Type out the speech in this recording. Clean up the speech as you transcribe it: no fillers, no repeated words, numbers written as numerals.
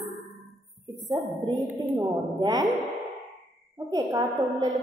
It's a breathing organ. Okay, காற்று உள்ள.